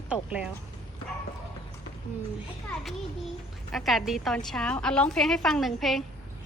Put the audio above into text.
ตกแล้ว อากาศดีดี อากาศดีตอนเช้าเอาร้องเพลงให้ฟังหนึ่งเพลง